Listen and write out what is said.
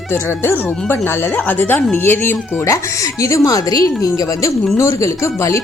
ரொம்ப நல்லது. அதுதான் நியதியும் கூட. இது மாதிரி நீங்கள் வந்து முன்னோர்களுக்கு வழி.